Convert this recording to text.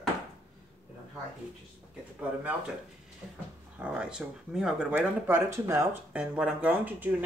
On high heat, just get the butter melted. Alright, so meanwhile, I'm going to wait on the butter to melt, and what I'm going to do